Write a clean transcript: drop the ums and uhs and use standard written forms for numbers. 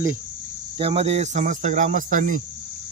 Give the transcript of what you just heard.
त्यामध्ये समस्त ग्रामस्थांनी.